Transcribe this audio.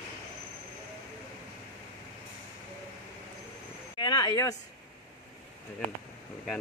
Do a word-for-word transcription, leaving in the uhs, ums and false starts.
Kaya na, ayos. Ayun.